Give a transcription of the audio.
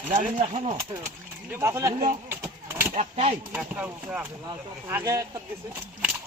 জানি এখনো একটাই। আগে একটা গেছে।